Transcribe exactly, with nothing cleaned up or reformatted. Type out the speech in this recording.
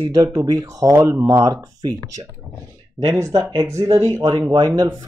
To be hallmark feature. Then is the axillary or inguinal.